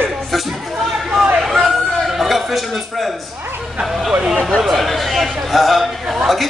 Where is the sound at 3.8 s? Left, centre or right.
Centre.